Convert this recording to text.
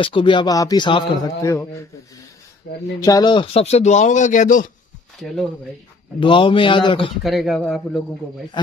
इसको भी आप ही साफ कर सकते हो। चलो सबसे दुआओं का कह दो। चलो भाई, दुआओं में याद रखो। करेगा आप लोगों को भाई।